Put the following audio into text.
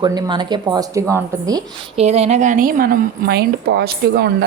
మనకే పాజిటివ్గా ఉంటుంది. ఏదైనా కానీ మనం మైండ్ పాజిటివ్గా ఉండాలి.